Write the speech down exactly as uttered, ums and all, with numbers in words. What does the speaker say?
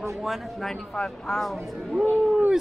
Number one, ninety-five pounds. Woo!